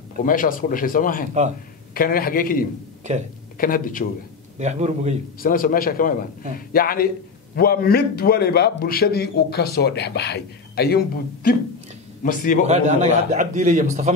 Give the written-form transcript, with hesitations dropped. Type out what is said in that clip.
Oo meeshaas ku dhashay, soo maahayn? Kanina xaggee ka yimid? Kee? Kan hadda jooga. Dhagax Buur buu ka yimid. Isna soo meesha kama imaan. Yacni waa mid waliba bulshadii uu ka soo dhex baxay ayuunbuu dib masiibo ugu noqdaa. Hadda annaga Hadda Cabdiile iyo Mustafa.